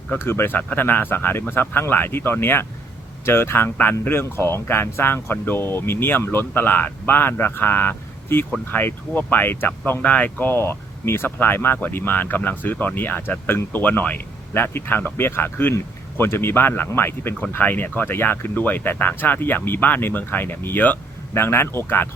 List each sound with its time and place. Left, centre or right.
0.1 s speech: left